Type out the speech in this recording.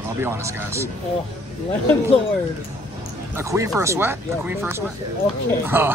I'll be honest, guys. Oh, landlord. A queen for a sweat? Yeah, a queen for a sweat? Okay.